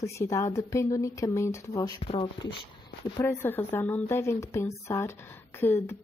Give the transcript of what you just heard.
Felicidade depende unicamente de vós próprios e por essa razão não devem de pensar que